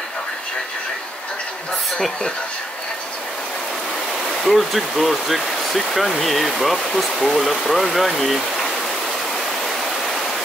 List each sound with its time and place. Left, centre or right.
4.4 s speech: centre
9.6 s waterfall: centre